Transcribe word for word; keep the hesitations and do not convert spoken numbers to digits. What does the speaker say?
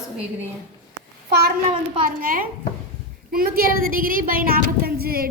சொல்லிடுவீங்க. Formula வந்து பாருங்கள், முந்நூற்றி அறுபது டிகிரி பை நாற்பத்தஞ்சு.